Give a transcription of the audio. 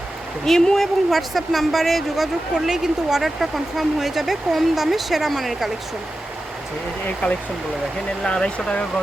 Imo এবং WhatsApp নাম্বারে যোগাযোগ করলেই কিন্তু অর্ডারটা কনফার্ম হয়ে যাবে। কম দামে সেরা মানের কালেকশন। এই কালেকশনগুলো দেখেন, এগুলো 250 টাকা।